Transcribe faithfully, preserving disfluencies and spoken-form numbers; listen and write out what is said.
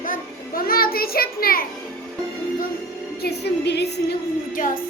Lan bana ateş etme. Buldum, kesin birisini vuracağız.